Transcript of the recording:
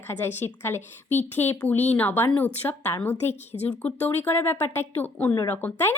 দেখা যায় শীতকালে। পিঠে পুলি, নবান্ন উৎসব, তার মধ্যে খেজুর গুড় তৈরি করার ব্যাপারটা একটু অন্যরকম, তাই না?